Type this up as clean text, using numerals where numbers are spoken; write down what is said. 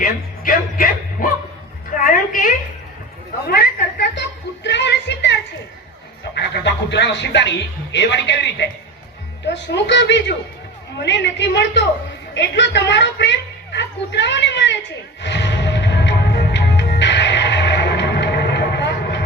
કેમ કેમ કેમ? હું? કારણ કે અમારા કરતા તો કૂતરાઓ નસીબદાર છે. તમારા કરતા કૂતરા નસીબદાર? એ વાળી કેવી રીતે? તો શું કહું બીજું? મને નથી મળતો એટલો તમારો પ્રેમ આ કૂતરાઓને મળે છે. પપ્પા.